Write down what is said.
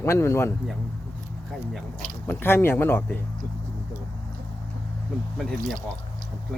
มันวัน เมียงไข่เมียงมันออก มันคายเมียกมันออกติ มันกินตัวมันเห็นเมียกออก.